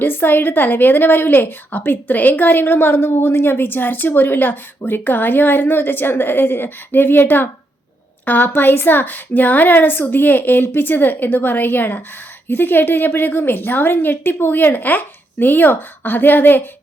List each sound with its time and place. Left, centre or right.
0.0 s a woman's voice: left